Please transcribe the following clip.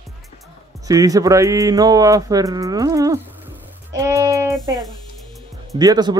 Si dice por ahí Nova Fer... Espérate. Dieta.